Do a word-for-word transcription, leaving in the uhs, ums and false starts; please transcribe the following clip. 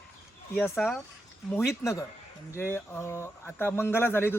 ती असा मोहितनगर, म्हणजे अ, आता मंगला झाली.